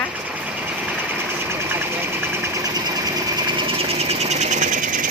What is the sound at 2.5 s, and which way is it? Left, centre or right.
Engine, right.